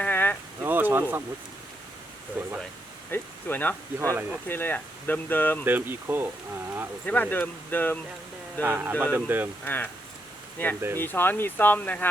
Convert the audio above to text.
ฮะ โอ้ช้อนส้อมอุ๊ย สวยว่ะ เฮ้ยสวยเนาะ ยี่ห้ออะไรเนี่ย โอเคเลยอ่ะ เดิมเดิม เดิมอีโคโอเค ใช่ป่ะเดิมเดิมเดิม อ่านว่าเดิมเดิม เนี่ย เดิมๆ มีช้อนมีส้อมนะครับ